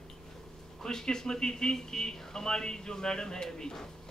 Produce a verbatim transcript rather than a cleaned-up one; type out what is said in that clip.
खुशकिस्मती थी कि हमारी जो मैडम है अभी।